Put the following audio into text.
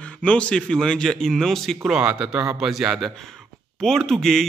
Não ser Finlândia e não ser croata, tá, rapaziada? Português.